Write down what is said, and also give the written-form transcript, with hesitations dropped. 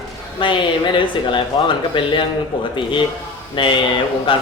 ไม่ได้รู้สึกอะไร เพราะว่ามันก็เป็นเรื่องปกติที่ในวงการ